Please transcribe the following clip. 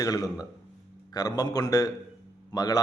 കളിലൊന്ന്. കർമ്മം കൊണ്ട് മകളാ.